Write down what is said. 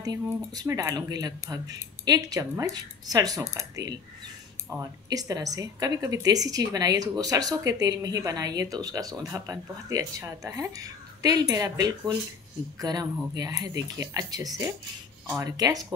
हूँ, उसमें डालूँगी लगभग 1 चम्मच सरसों का तेल। और इस तरह से कभी कभी देसी चीज़ बनाइए तो वो सरसों के तेल में ही बनाइए तो उसका सोंधापन बहुत ही अच्छा आता है। तेल मेरा बिल्कुल गर्म हो गया है, देखिए अच्छे से। और गैस को